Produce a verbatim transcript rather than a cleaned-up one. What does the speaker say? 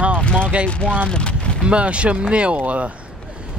Half, Margate one, Mersham nil.